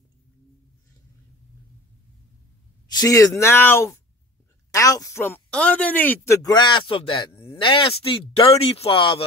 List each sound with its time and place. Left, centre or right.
2.9 s speech: centre